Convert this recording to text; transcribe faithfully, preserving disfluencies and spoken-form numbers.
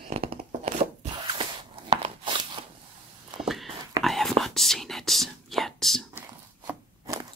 I have not seen it yet.